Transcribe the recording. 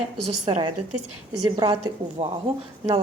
Зосередитись, зібрати увагу.